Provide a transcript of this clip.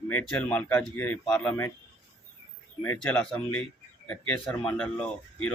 Medchal Malkajgiri parliament, Medchal assembly, Ghatkesar మండల్లో.